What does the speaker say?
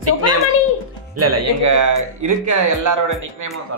இல்ல இல்ல, எங்க இருக்க எல்லாரோட நிக் நேமும்.